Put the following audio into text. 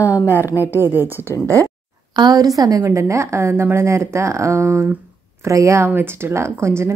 Marinate ചെയ്ത് വെച്ചിട്ടുണ്ട്. ആ ഒരു സമയം കൊണ്ട് തന്നെ നമ്മൾ നേരത്തെ ഫ്രൈ ആവാൻ വെച്ചിട്ടുള്ള കൊഞ്ചിന്.